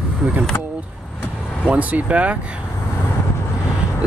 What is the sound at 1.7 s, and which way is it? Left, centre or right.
Speech, right.